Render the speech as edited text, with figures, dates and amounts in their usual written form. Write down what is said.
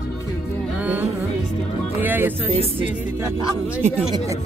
Yeah, you're so taste it.